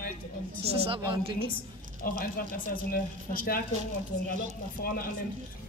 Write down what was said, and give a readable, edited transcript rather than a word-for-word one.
Und Das ist abartig. Darum ging's auch einfach, dass er so eine Verstärkung und so einen Galopp nach vorne annimmt.